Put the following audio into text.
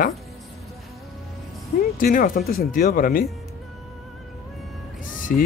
Tiene bastante sentido para mí. Sí.